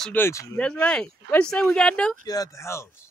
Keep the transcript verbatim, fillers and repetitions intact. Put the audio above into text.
Some nature, man. That's right. What you say we gotta do? Get out the house.